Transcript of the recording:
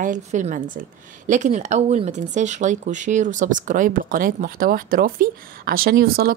في المنزل. لكن الأول ما تنساش like و share و subscribe لقناة محتوى احترافي عشان يوصلك.